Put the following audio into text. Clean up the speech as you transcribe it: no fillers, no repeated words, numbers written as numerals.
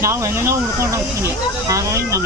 ನಾವು ಎಲ್ಲೆಲ್ಲೋ ಹುಡ್ಕೊಂಡು ಹೋಗ್ತೀವಿ. ಹಾಗಾಗಿ ನಮ್ಮ.